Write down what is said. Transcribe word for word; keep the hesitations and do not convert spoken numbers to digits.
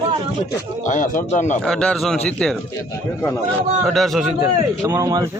અહીંયા સરદારના. અઢારસો ને સિત્તેર. અઢારસો સિત્તેર. તમારો માલ છે.